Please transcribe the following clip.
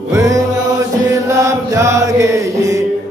ဝိညာဉ်ရှင်လမ်းပြခဲ့ရင်။